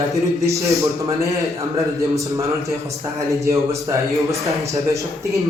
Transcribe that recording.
জাতির উদ্দেশ্যে বর্তমানে আমরা যে মুসলমানের যে খস্তাহালি যে অবস্থা, এই অবস্থা হিসাবে সব থেকে।